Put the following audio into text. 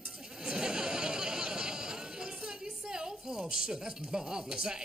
Well, serve yourself. Oh, sir, that's marvellous, that.